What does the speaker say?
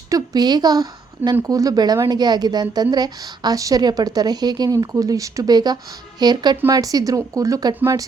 ಬೇಗ ನನ್ನ ಕೂದಲು ಬೆಳವಣಿಗೆ ಆಗಿದೆ ಅಂತಂದರೆ ಆಶ್ಚರ್ಯ ಪಡ್ತಾರೆ, ಹೇಗೆ ನಿನ್ನ ಕೂದಲು ಇಷ್ಟು ಬೇಗ ಹೇರ್ ಕಟ್ ಮಾಡಿಸಿದ್ರು, ಕೂದಲು ಕಟ್ ಮಾಡಿಸಿ.